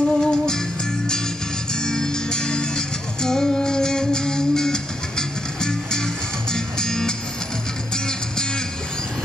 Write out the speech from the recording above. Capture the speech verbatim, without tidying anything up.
Oh.